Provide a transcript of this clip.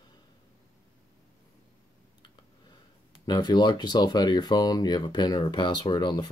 Now if you locked yourself out of your phone, you have a PIN or a password on the